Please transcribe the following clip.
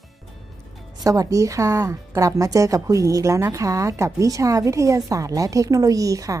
สวัสดีค่ะ กลับมาเจอกับครูหญิงอีกแล้วนะคะ กับวิชาวิทยาศาสตร์และเทคโนโลยีค่ะ